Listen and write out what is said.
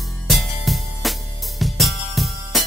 (no speech)